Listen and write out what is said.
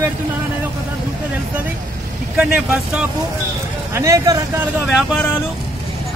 పెడుతున్నారు అనేది ఒకసారి చూస్తే తెలుస్తుంది. ఇక్కడనే బస్ స్టాపు, అనేక రకాలుగా వ్యాపారాలు.